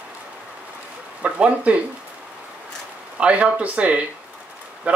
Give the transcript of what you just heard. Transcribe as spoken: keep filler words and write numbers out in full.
But one thing I have to say, there